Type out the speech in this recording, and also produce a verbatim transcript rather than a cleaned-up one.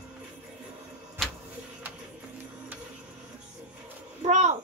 Bro.